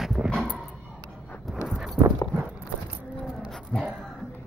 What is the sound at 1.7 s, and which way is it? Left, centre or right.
Clip-clop, centre.